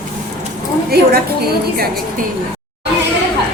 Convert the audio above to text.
এই ওরা খেয়ে নিক আগে, খেয়ে নিক।